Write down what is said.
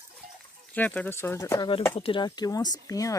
Gente, olha só, agora eu vou tirar aqui umas pinhas.